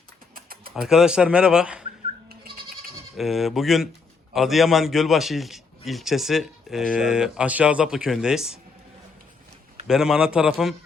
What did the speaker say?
Arkadaşlar merhaba. Bugün Adıyaman Gölbaşı ilçesi Aşağı Azaplı köyündeyiz. Benim ana tarafım.